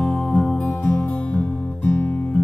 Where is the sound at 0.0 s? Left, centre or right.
Centre.